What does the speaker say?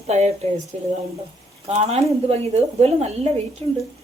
ടേസ്റ്റിൽ ഇതാണ്ടോ, കാണാനും എന്ത് ഭംഗി. ഇത് അതുപോലെ നല്ല വെയിറ്റ് ഉണ്ട്.